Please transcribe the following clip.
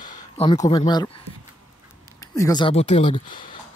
Amikor meg már igazából tényleg.